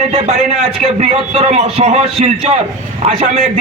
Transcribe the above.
নিতে পারি না। আজকে বৃহত্তর শহর শিলচর আসামের।